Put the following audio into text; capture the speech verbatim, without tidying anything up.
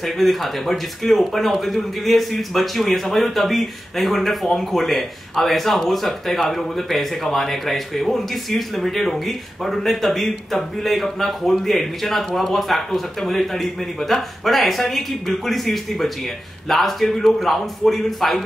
पे दिखाते हैं, बट जिसके लिए ओपन है ऑब्वियसली उनके लिए सीट्स बची हुई है, समझ लो, तभी नहीं उन्होंने फॉर्म खोले हैं। अब ऐसा हो सकता है काफी लोग बोलते पैसे कमाने हैं क्राइस्ट को, वो उनकी सीट्स लिमिटेड होंगी, बट उन्होंने तभी तब भी लाइक अपना खोल दिया एडमिशन। हाँ थोड़ा बहुत फैक्ट हो सकता है, मुझे इतना डीप में नहीं पता, बट ऐसा नहीं है कि बिल्कुल ही सीट्स नहीं बची हैं। लास्ट ईयर भी लोग round four even five.